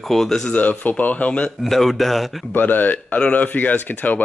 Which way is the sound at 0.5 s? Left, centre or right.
Left.